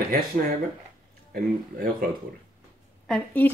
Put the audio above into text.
Hersenen hebben en heel groot worden. And eat.